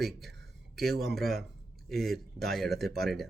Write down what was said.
কেউ আমরা এর দায় এড়াতে পারি না।